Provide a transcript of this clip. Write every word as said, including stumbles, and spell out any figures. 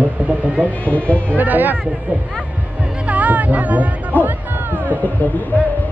Teman-teman Bedaya. Ini tahu. Oh, ketik tadi.